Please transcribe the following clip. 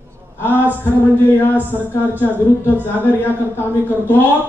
आज खरं म्हणजे या सरकारच्या विरुद्ध जागर याकरता आम्ही करतो.